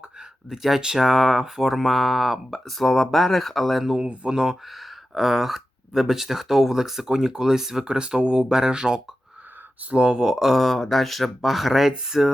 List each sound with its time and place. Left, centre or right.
0.5 s speech: centre
4.0 s speech: right
4.3 s speech: centre